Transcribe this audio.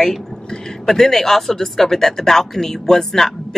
But then they also discovered that the balcony was not